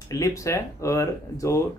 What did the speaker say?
lips है और जो